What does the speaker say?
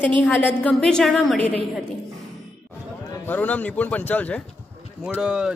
તેની હાલત ગંભીર જાણવા મળી રહી હતી. મારું નામ નિપુણ પંચાલ છે. મૂળ